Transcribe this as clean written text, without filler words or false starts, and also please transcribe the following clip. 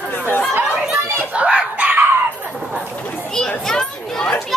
Everybody work them!